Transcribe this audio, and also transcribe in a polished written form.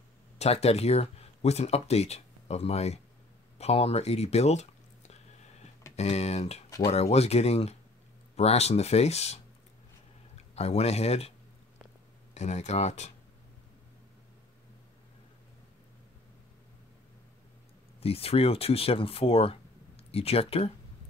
TacDad here with an update of my Polymer 80 build. And what I was getting brass in the face, I went ahead and I got the 30274 ejector.